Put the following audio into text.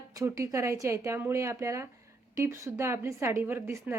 छोटी करायची आहे, त्यामुळे आपल्याला टीपसुद्धा आपली साडीवर दिसणार.